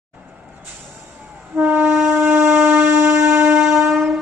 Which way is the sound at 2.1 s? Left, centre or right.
Right.